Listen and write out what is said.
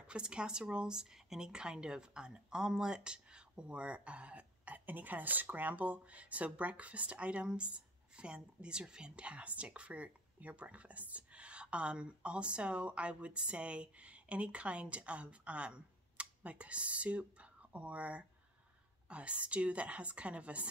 Breakfast casseroles, any kind of an omelet or any kind of scramble. So breakfast items, these are fantastic for your breakfast. Also, I would say any kind of like a soup or a stew that has kind of a